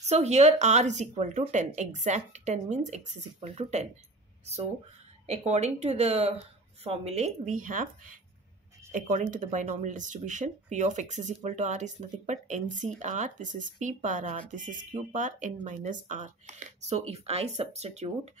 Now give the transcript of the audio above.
So here R is equal to 10. Exact 10 means x is equal to 10. So according to the formulae we have, according to the binomial distribution, P of x is equal to R is nothing but NCR. This is P power R, this is Q power n minus R. So if I substitute